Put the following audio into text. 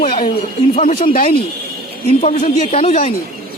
Information দেয়নি, information দিয়ে কেন যায়নি?